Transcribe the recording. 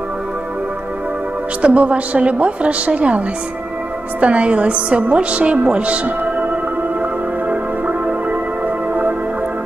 Чтобы ваша любовь расширялась, становилась все больше и больше.